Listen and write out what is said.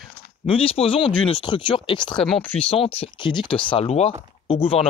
Nous disposons d'une structure extrêmement puissante qui dicte sa loi au gouvernement.